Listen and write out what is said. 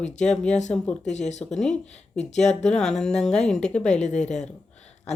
విద్యాభ్యాసం పూర్తి చేసుకుని విద్యార్థులు ఆనందంగా ఇంటికి బయలుదేరారు.